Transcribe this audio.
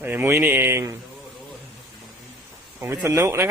ไอ้มุ้ยนี่เอง ของวิษณุนะ